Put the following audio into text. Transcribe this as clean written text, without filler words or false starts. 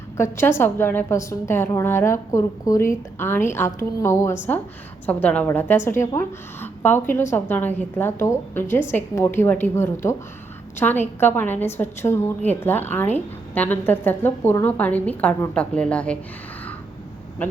कच्च्या साबुदाण्यापासून तयार होणारा कुरकुरीत आणि आतून मऊ असा साबुदाणा वडा. त्यासाठी आपण पाव किलो साबुदाणा घेतला, तो म्हणजेच एक मोठी वाटी भर होतो. छान एका पाण्याने स्वच्छ धुवून घेतला आणि त्यानंतर त्यातलं पूर्ण पाणी मी काढून टाकलेलं आहे.